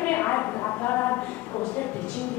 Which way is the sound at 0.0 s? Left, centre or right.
Left.